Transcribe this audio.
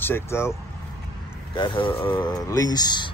Checked out. Got her leash.